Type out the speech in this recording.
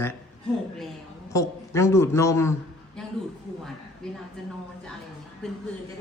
6แล้ว 6ยังดูดนม ยังดูดขวด เวลาจะนอนจะอะไรเงี้ยเพลินๆจะ